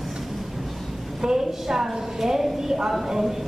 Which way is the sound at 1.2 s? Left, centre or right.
Centre.